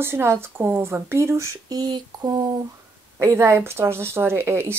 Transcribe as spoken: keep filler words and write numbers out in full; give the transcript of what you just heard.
Relacionado com vampiros e com... A ideia por trás da história é